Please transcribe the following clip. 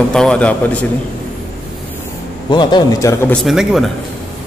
Belum tahu ada apa di sini. Gua nggak tahu nih cara ke basementnya gimana.